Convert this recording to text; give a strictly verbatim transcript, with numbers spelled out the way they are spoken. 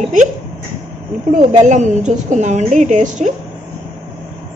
కలిపి ఇప్పుడు బెల్లం చూసుకుందామండి టేస్ట్.